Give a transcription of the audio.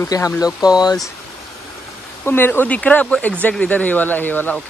क्योंकि हम लोग कॉज वो मेरे वो दिख रहा है आपको एग्जैक्ट इधर, ये वाला, ये वाला। ओके।